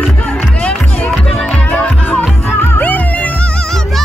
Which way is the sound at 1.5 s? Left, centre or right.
Left.